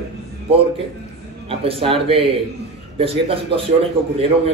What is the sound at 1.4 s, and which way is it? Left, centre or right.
A man's voice, centre.